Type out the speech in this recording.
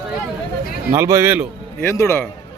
40,000. ఏం దూడ?